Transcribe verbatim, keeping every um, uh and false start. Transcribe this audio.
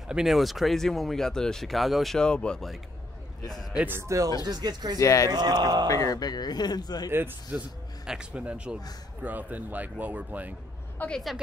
I mean, it was crazy when we got the Chicago show, but like, it's still. It just gets crazier. Yeah, it just gets bigger and bigger. It's like it's just exponential growth in like what we're playing. Okay, so I'm